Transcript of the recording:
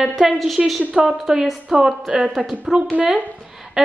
Ten dzisiejszy tort to jest tort taki próbny.